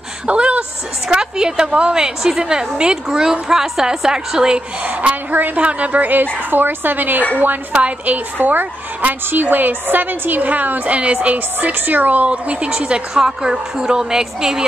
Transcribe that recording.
A little scruffy at the moment. She's in the mid-groom process, actually, and her impound number is 4781584, and she weighs 17 pounds and is a 6-year-old. We think she's a cocker poodle mix, maybe.